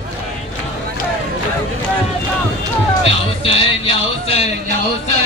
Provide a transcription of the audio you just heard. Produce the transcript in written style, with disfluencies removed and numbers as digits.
या हुसैन, या हुसैन, या हुसैन।